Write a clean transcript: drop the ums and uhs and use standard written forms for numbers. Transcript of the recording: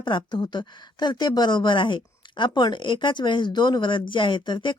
प्राप्त होतं. तर ते बरोबर आहे. आपण एकाच वेळेस दोन व्रत जे आहे तर ते.